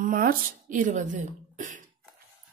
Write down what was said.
March 20.